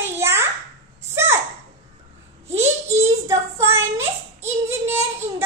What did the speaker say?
Sir. He is the finest engineer in the